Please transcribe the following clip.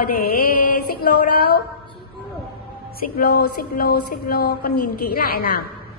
Thế xích lô đâu? Xích lô, xích lô, xích lô, con nhìn kỹ lại nào.